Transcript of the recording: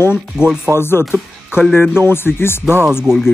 10 gol fazla atıp kalelerinde 18 daha az gol.